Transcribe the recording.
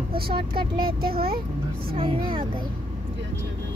वो शॉर्टकट लेते हुए सामने आ गई।